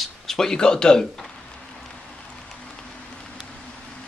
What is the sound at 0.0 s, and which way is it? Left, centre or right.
Speech, centre.